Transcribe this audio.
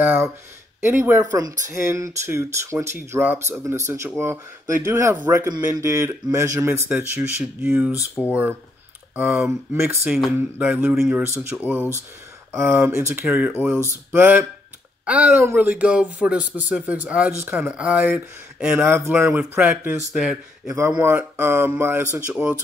Out anywhere from 10 to 20 drops of an essential oil. They do have recommended measurements that you should use for mixing and diluting your essential oils into carrier oils, but I don't really go for the specifics. I just kind of eye it, and I've learned with practice that if I want my essential oil to